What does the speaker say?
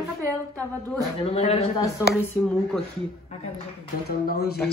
Cabelo que tava duro. Fazendo uma hidratação nesse muco aqui. Tentando dar um jeito.